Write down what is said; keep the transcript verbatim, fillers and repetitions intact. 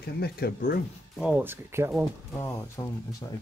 Can make a brew. Oh, let's get kettle on. Oh, it's on. It's not even.